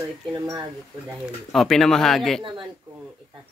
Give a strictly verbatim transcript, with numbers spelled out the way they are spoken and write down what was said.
Pinamahagi ko dahil Oh, pinamahagi. Mahirap naman kung.